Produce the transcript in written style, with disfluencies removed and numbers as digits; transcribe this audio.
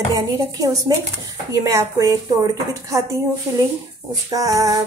दरमियानी रखें उसमें। ये मैं आपको एक तोड़ के भी दिखाती हूँ फिलिंग उसका।